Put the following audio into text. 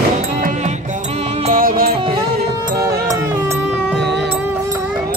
ಕಂಬವ.